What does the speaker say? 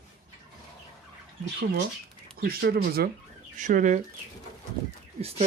Bu kumu kuşlarımızın şöyle ister.